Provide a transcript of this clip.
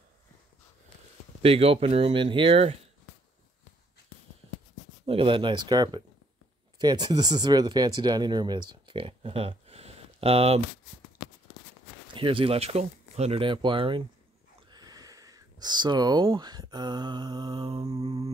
Big open room in here. Look at that nice carpet. Fancy. This is where the fancy dining room is. Here's the electrical, 100 amp wiring. So,